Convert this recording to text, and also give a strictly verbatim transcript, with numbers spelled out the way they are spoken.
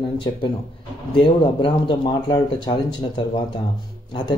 చెప్పెను. దేవుడు అబ్రాహాముతో మాట్లాడుట చాలించిన తరువాత అతని.